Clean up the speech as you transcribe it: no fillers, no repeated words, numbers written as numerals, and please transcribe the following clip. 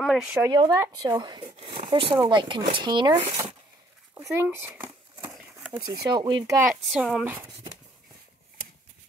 I'm going to show you all that. So, first little like container of things. Let's see. So we've got some.